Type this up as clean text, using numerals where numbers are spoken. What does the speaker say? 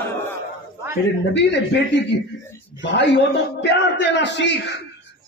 मेरे नबी ने बेटी की, भाई हो तो प्यार देना सीख।